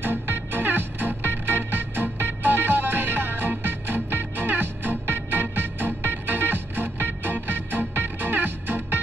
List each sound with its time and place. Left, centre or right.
0.0 s music: right